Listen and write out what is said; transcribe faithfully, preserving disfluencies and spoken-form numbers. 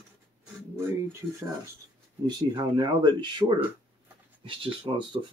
Way too fast. You see how now that it's shorter, it just wants to